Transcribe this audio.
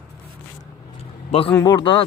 Bakın burada.